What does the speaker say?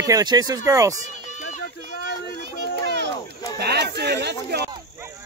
Kayla, chase those girls. That's it. Let's go.